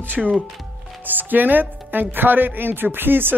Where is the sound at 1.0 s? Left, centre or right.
Right.